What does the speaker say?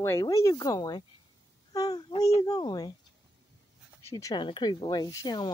Wait, where you going? Huh? Where you going? She trying to creep away. She don't